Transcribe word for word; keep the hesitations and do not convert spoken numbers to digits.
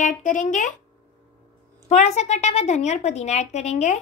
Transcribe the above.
Add करेंगे। थोड़ा सा कटा हुआ धनिया और पुदीना ऐड करेंगे।